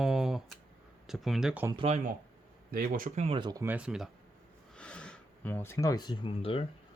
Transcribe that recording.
제품인데 건 프라이머 네이버 쇼핑몰에서 구매했습니다. 뭐 생각 있으신 분들.